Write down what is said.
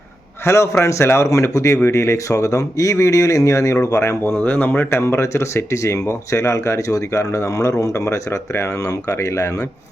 Hello friends, എല്ലാവർക്കും എന്റെ പുതിയ വീഡിയോയിലേക്ക് സ്വാഗതം. ഈ വീഡിയോയിൽ ഇന്ന് ഞാൻ നിങ്ങളോട് പറയാൻ പോകുന്നത്, നമ്മൾ ടെമ്പറേച്ചർ സെറ്റ് ചെയ്യുമ്പോൾ ചില ആൾക്കാർ ചോദിക്കാറുണ്ട്, നമ്മളെ റൂം ടെമ്പറേച്ചർ എത്രയാണെന്ന് നമുക്കറിയില്ല എന്ന്.